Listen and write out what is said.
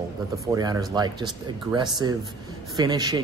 That the 49ers like, just aggressive finishing.